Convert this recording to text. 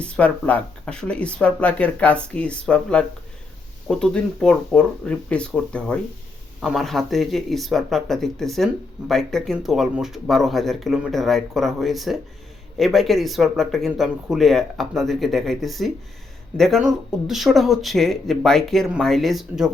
Spark plug, আসলে spark প্লাগের কাজ কি, স্পার্ক প্লাগ কতদিন পর পর রিপ্লেস করতে হয়। আমার হাতে যে স্পার্ক প্লাগটা দেখতেছেন, বাইকটা কিন্তু almost 12,000 kilometre ride করা হয়েছে। এই বাইকের স্পার্ক প্লাগটা কিন্তু আমি খুলে আপনাদেরকে দেখাইতেছি। দেখানোর উদ্দেশ্যটা হচ্ছে যে বাইকের মাইলেজ যখন